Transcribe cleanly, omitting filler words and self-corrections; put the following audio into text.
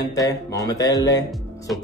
Gente, vamos a meterle.